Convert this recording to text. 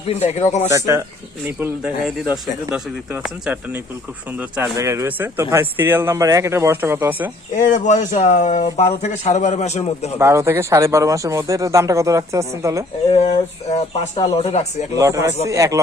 Print একই রকম আসছে। চারটা নিপুল দেখাই দিই দর্শকদের। দর্শক দেখতে পাচ্ছেন চারটা নিপুল খুব সুন্দর চার জায়গায় রয়েছে। তো ভাই, সিরিয়াল নাম্বার 1, এটার বয়সটা কত আছে? এর বয়স 12 থেকে 12.5 মাসের মধ্যে হবে। 12 থেকে 12.5 মাসের মধ্যে। এটার দামটা কত রাখতে চাচ্ছেন তাহলে? পাঁচটা লটে রাখছি, 1 লটে রাখছি 1।